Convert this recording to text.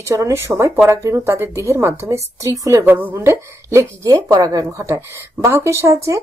বিচরণের সময় পরাগরেণু তাদের দেহের মাধ্যমে স্ত্রী ফুলের গর্ভমুণ্ডে লেগে গিয়ে পরাগায়ন ঘটায়। বাহকের সাহায্যে।